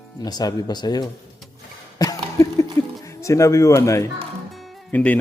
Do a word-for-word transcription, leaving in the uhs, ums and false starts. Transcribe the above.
Nasabi ba sa'yo? Sinabi mo, Nay? Hindi.